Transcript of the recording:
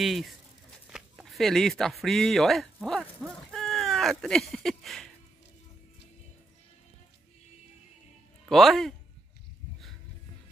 Tá feliz, tá frio, olha. Ó, ó. Ah, corre.